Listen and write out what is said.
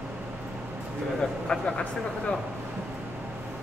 같이 생각하자.